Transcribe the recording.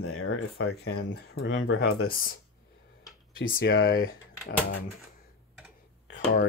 There, if I can remember how this PCI card.